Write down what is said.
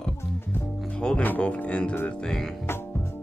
I'm holding both ends of the thing.